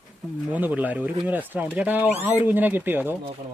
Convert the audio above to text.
3 പിള്ളേർ, ഒരു കുഞ്ഞൂടെ എക്സ്ട്രാ ഉണ്ട്. ചേട്ടാ, ആ ഒരു കുഞ്ഞിനെ കിട്ടിയോ അതോ?